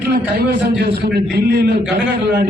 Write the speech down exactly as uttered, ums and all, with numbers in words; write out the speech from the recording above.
కైవసం చేసుకుని ఢిల్లీలో గడగడలాడి.